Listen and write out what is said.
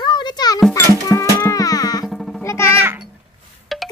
เฮาเด้อจ้า น้ำตาลจ้า แล้วก็